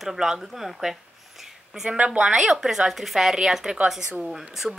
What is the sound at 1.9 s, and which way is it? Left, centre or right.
Speech, right.